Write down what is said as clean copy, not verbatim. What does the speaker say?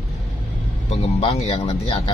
Pengembang yang nantinya akan